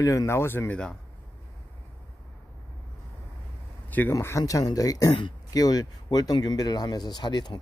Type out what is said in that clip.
나왔습니다. 지금 한창 이제 겨울 월동 준비를 하면서 살이.